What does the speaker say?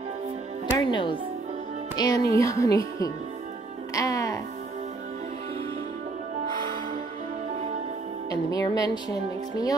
Darn nose. And yawning. Ah. And the mere mention makes me